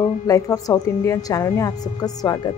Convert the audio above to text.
Life of South Indian channel में आप सबका स्वागत।